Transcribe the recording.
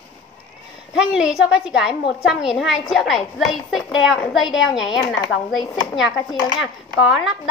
Thanh lý cho các chị gái 100.000 hai chiếc này, dây xích đeo, dây đeo nhà em là dòng dây xích nha các chị yêu nha. Có lắp.